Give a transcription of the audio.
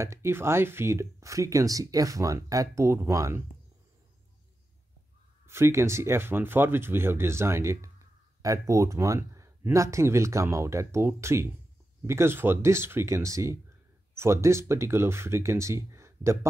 If I feed frequency F1 at port 1, frequency F1 for which we have designed it at port 1, nothing will come out at port 3, because for this frequency, for this particular frequency, the